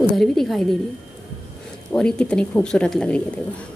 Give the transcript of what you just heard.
उधर भी दिखाई दे रही है। और ये कितनी खूबसूरत लग रही है देखो।